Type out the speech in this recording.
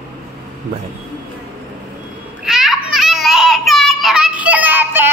Bye.